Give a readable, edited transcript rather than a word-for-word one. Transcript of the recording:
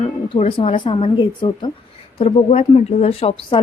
थोडंसं मला सामान घ्यायचं होतं, तर बघूयात म्हटलं जर शॉप्स चालू.